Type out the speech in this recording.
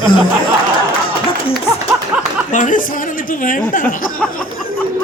പഴയ സാധനം ഇപ്പൊ വേണ്ട.